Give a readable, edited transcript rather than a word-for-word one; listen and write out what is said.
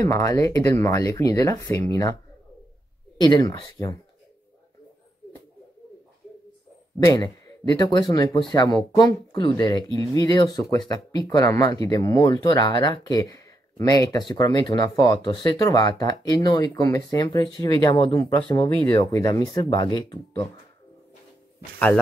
Male e del male, quindi della femmina e del maschio. Bene, detto questo, noi possiamo concludere il video su questa piccola mantide molto rara che merita sicuramente una foto se trovata, e noi come sempre ci rivediamo ad un prossimo video. Qui da Mr. Bug è tutto. Alla